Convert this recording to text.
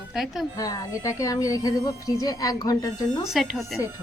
তাই তো? হ্যাঁ, এটাকে আমি রেখে দেবো ফ্রিজে 1 ঘন্টার জন্য সেট হতে। সেট।